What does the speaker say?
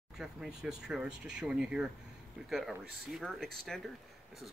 Jeff from HTS Trailers, just showing you here, we've got a receiver extender. This is